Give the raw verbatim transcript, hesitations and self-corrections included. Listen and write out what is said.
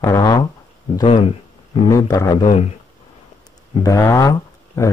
مبرد. بارد.